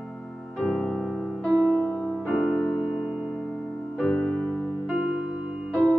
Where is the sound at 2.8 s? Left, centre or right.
Centre.